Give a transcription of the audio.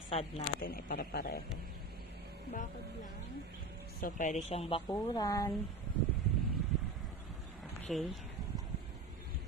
Facade natin ay pare-pareho. Bakod lang. So, pwede siyang bakuran. Okay.